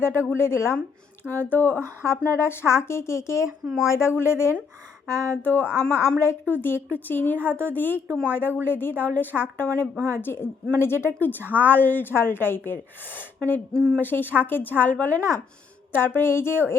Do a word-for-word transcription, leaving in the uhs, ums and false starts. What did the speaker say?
ময়দাটা গুলে দিলাম। তো আপনারা শাকে কে কে ময়দা গুলে দেন? তো আমরা একটু দিই, একটু চিনির হাতও দিই, একটু ময়দা গুলে দিই, তাহলে শাকটা মানে যে মানে যেটা একটু ঝাল ঝাল টাইপের, মানে সেই শাকের ঝাল বলে না। তারপরে এই যে।